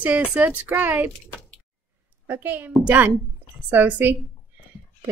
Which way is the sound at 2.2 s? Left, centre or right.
Right.